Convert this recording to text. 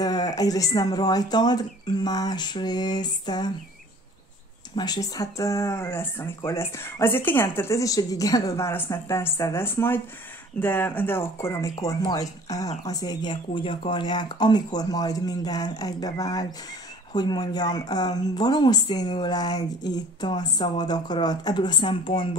Egyrészt nem rajtad, másrészt hát lesz, amikor lesz. Azért igen, tehát ez is egy igenlő válasz, mert persze lesz majd, de akkor, amikor majd az égiek úgy akarják, amikor majd minden egybevág, hogy mondjam, valószínűleg itt a szabad akarat ebből a szempontból.